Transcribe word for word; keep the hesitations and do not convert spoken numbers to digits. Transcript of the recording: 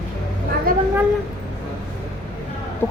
माझा बंगाल.